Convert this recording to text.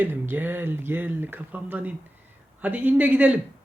Gel gel kafamdan in. Hadi in de gidelim.